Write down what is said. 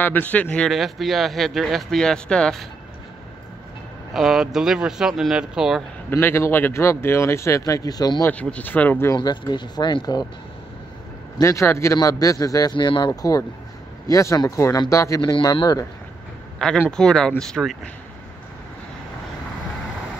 I've been sitting here, the FBI had their FBI staff deliver something in that car to make it look like a drug deal, and they said thank you so much, which is Federal Bureau of Investigation frame code. Then tried to get in my business, asked me am I recording. Yes, I'm recording. I'm documenting my murder. I can record out in the street.